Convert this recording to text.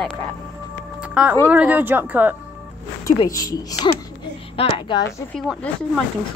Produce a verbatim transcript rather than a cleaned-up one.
That crap. Alright, we're gonna do a jump cut. Two base cheese. Alright, guys, if you want, this is my control.